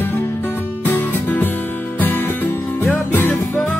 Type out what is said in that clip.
You're beautiful.